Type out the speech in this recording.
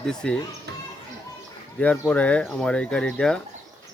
দিছি, দেওয়ার পরে আমার এই গাড়িটা।